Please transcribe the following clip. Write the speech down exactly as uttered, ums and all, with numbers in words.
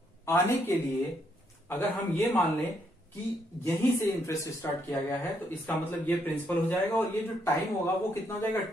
आने के लिए अगर हम ये मान लें कि यहीं से इंटरेस्ट स्टार्ट किया गया है तो इसका मतलब ये प्रिंसिपल हो जाएगा और ये जो टाइम होगा वो कितना हो जाएगा?